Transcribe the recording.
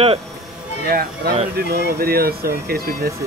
Yeah, but I'm going to do normal videos, so in case we miss it.